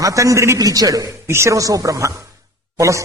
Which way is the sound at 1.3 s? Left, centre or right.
Right.